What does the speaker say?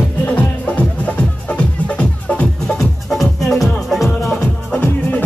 है। कहना हमारा अमीर।